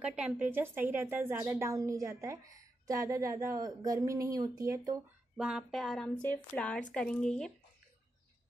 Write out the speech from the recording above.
का टेम्परेचर सही रहता है, ज़्यादा डाउन नहीं जाता है, ज़्यादा ज़्यादा गर्मी नहीं होती है, तो वहाँ पे आराम से फ्लावर्स करेंगे ये।